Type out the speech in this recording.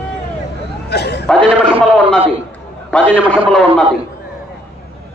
10 నిమిషములు ఉన్నది. 10 నిమిషములు ఉన్నది.